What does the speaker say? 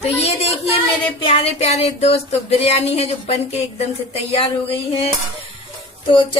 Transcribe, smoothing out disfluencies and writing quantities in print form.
तो ये देखिए मेरे प्यारे प्यारे दोस्त, तो बिरयानी है जो बन के एकदम से तैयार हो गई है। तो।